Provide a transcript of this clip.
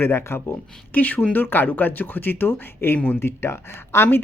দেখাবো। কি সুন্দর কারুকার্য খচিত এই মন্দিরটা। আমি।